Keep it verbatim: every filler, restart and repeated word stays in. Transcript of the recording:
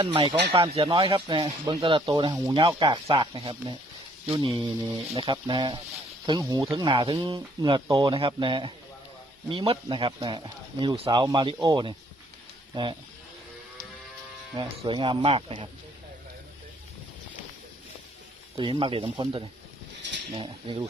ใหม่ของฟาร์มเสียน้อยครับนะเบิ้งตะละโตนะหูเงากากซากนะครับนะอยู่นี่นี่นะครับนะถึงหูถึงหนาถึงเนื้อโตนะครับนะ มีมดนะครับนะมีลูกสาวมาริโอเนี่ย นะ นะสวยงามมากนะครับ ตัวนี้มักเด็ดน้ำพ้นตัวนี้ นะมีลูก